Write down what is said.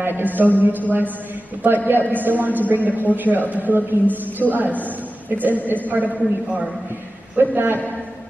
Is so new to us, but yet we still want to bring the culture of the Philippines to us. It's part of who we are. With that,